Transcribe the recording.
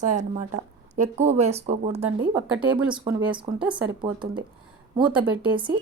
అన్నమాట. ఎక్కువ వేసుకోకూడదండి, 1 table spoon వేసుకుంటే సరిపోతుంది. మూత పెట్టేసి.